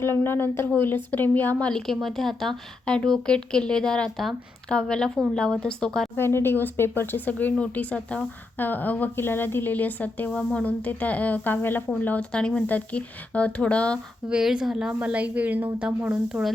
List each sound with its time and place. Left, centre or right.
0.0 s a woman's voice: left; by 6.1 s centre
6.1 s a woman's voice: left; by 14.0 s centre
14.3 s a woman's voice: centre